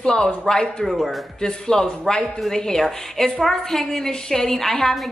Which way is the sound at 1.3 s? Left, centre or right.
Centre.